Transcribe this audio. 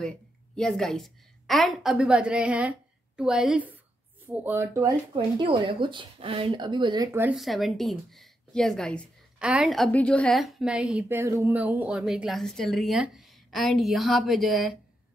Yes guys, and अभी बज रहे हैं 12:20 हो रहे हैं कुछ, एंड अभी बज रहे हैं 12:17। Yes guys, and अभी जो है मैं यहीं पे रूम में हूँ और मेरी क्लासेस चल रही हैं। एंड यहाँ पे जो है।